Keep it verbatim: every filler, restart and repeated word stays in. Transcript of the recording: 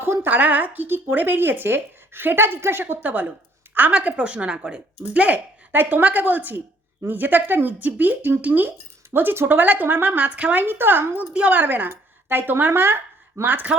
তখন তারা কি কি করে বেরিয়েছে সেটা জিজ্ঞাসা করতে বলো, আমাকে প্রশ্ন না করে, বুঝলে? তাই তোমাকে বলছি, নিজে তো একটা নির্জীবী টিংটিঙি, বলছি ছোটোবেলায় তোমার মা মাছ খাওয়ায়নি তো, মুখ দিয়েও পারবে না। তাই তোমার মা মাছ খাওয়া।